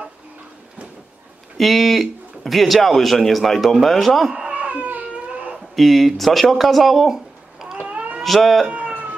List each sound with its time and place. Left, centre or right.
1.6 s speech: centre
4.3 s cat: centre
4.6 s baby cry: right
5.8 s speech: centre
7.8 s cat: right
8.2 s speech: centre
8.6 s cat: right